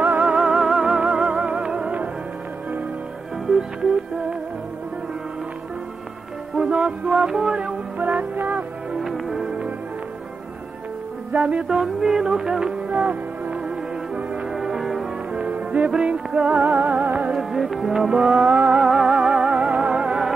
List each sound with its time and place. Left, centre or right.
0.2 s music: centre
3.4 s music: centre
6.5 s music: right
9.0 s music: centre
11.3 s music: right
11.6 s music: centre
14.5 s music: centre
15.3 s music: right
17.3 s music: centre
18.4 s music: right